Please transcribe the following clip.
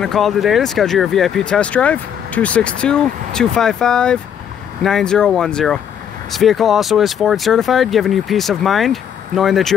A call today to schedule your VIP test drive, 262-255-9010. This vehicle also is Ford certified, giving you peace of mind, knowing that you